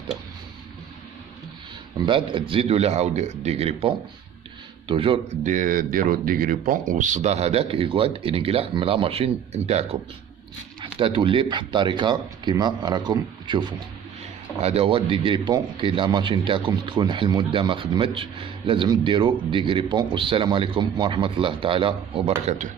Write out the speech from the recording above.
من بعد تزيدوا له عاود dégrippant، toujours ديروا dégrippant، والصدا هذاك يقعد ينقلع من la machine نتاعكم حتى تولي بحال الطريقة كيما راكم تشوفوا. هذا هو ال dégrippant. كي la machine تاعكم تكون حل مده ما خدمتش لازم ديروا dégrippant. والسلام عليكم ورحمة الله تعالى وبركاته.